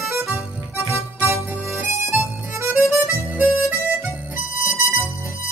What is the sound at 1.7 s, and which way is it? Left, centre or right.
Harmonica, right.